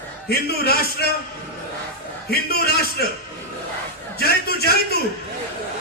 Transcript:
हिंदू राष्ट्र, हिंदू राष्ट्र, जय तू, जय तू.